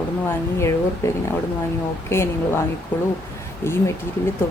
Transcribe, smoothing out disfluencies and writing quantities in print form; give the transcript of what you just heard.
നിന്ന് വാങ്ങി, 70 റുപ്യക്ക് ഞാൻ അവിടെ നിന്ന് വാങ്ങി. ഓക്കെ, നിങ്ങൾ വാങ്ങിക്കോളൂ. ഈ മെറ്റീരിയൽ.